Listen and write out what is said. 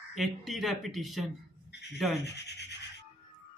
80 repetition done.